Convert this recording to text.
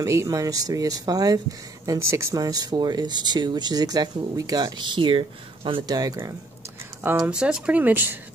8 minus 3 is 5, and 6 minus 4 is 2, which is exactly what we got here on the diagram. So that's pretty much